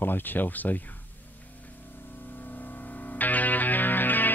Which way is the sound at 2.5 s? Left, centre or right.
Left.